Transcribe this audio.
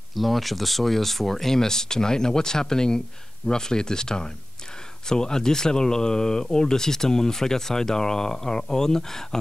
Launch of the Soyuz for Amos tonight. Now, what's happening roughly at this time? So at this level, all the systems on Fregat side are on.